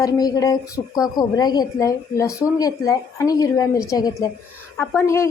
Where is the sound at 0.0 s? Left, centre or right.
Centre.